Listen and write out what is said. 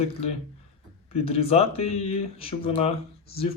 Підрізати її, щоб вона.